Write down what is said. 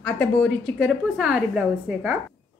අත බෝරිච්චි කරපු සාරි බ්ලවුස් එකක්.